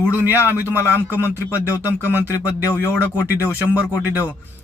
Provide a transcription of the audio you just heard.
निवडून या, आम्ही तुम्हाला अमकं मंत्रीपद देऊ, तमकं मंत्रीपद देऊ, एवढं कोटी देऊ, 100 कोटी देऊ.